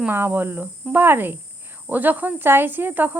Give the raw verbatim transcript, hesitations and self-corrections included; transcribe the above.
মা বলল, বারে, ও যখন চাইছে তখন।